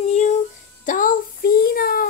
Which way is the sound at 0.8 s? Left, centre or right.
Left.